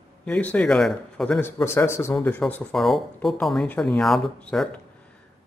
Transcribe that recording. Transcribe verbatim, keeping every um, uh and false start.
E é isso aí, galera. Fazendo esse processo, vocês vão deixar o seu farol totalmente alinhado, certo?